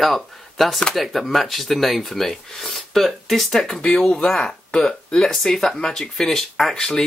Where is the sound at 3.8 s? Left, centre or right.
Centre.